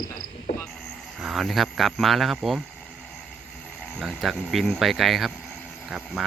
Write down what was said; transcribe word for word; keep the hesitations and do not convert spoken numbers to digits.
เอานี่ครับกลับมาแล้วครับผม หลังจากบินไปไกลครับ กลับมา